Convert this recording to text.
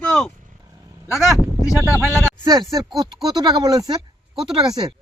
তো লাগা 30,000 টাকা ফাইন লাগা। স্যার, স্যার, কত টাকা বলেন স্যার? কত টাকা স্যার?